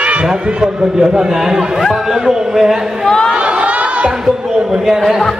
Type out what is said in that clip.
รักทุกคนคนเดียวเท่านั้น ฟังแล้วงงไหมฮะ กั้งก็งงเหมือนกันฮะ